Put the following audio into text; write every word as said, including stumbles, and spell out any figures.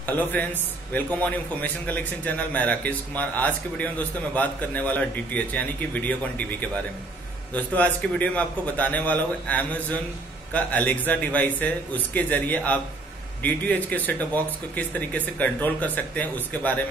Hello friends, welcome on information collection channel. मैं राकेश कुमार। आज के वीडियो में दोस्तों मैं बात करने वाला D T H यानी कि वीडियोकॉन टीवी के बारे में। दोस्तों आज के वीडियो में आपको बताने वाला हूँ अमेजन का अलेक्सा डिवाइस है, उसके जरिए आप D T H के सेटअप बॉक्स को किस तरीके से कंट्रोल कर सकते हैं उसके बारे में।